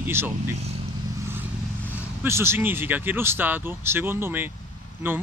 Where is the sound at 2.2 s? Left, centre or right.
Centre.